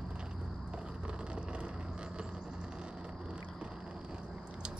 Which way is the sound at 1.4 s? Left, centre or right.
Right.